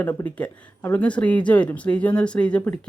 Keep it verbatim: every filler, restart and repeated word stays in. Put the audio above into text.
പിടിക്കാൻ. അവൾക്ക് ശ്രീജ വരും. ശ്രീജ വന്നിട്ട് ശ്രീജ പിടിക്കും.